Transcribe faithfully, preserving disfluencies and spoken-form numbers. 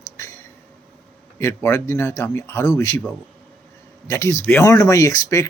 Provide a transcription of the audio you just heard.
এর পরের দিন হয়তো আমি আরও বেশি পাবো। That is beyond my expect.